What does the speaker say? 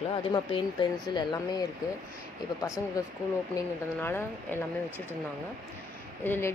அதே மாதிரி pen, pencil எல்லாமே இருக்குது. இப்போ பசங்களுக்கு ஸ்கூல் ஓப்பனிங்கிறதுனால எல்லாமே வச்சுட்டு இருந்தாங்க. இது.